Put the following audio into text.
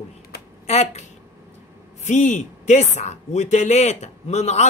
اكل فيه 9.3.